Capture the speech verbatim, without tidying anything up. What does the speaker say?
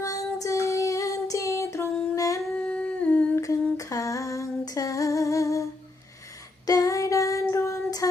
หวังจะยืนที่ตรงนั้น ข้างๆเธอ ได้เดินร่วมทาง